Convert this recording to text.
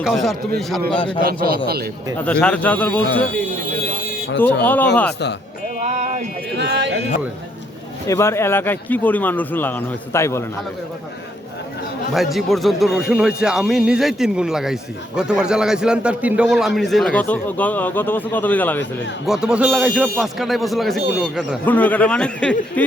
কাউসার, তুমি 7 দাম। আচ্ছা, 6,500 বলছে তো। অল ওভার এবার এলাকায় কি পরিমাণ রসুন লাগানো হয়েছে তাই বলেন আগে। ভাই, জি পর্যন্ত রসুন হয়েছে আমি নিজেই 3 গুণ লাগাইছি। গতবার যা লাগাইছিলাম তার 3 ডবল আমি নিজেই লাগাইছি। গত বছর কত বিঘা লাগাইছিলেন? গত বছর লাগাইছিলাম 5 কাটা, এই বছর লাগাইছি 15 কাটা। 15 কাটা মানে।